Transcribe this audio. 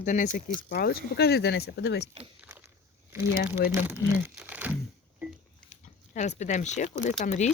Денис якісь палички. Покажи, Денисе, подивись. Є, видно. Зараз підемо ще кудись, там річ.